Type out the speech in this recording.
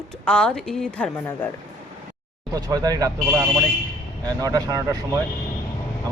আর ই ধর্মনগর। তো 6 তারিখ রাত্রেবেলা আনুমানিক 9টা 9:30টার সময়।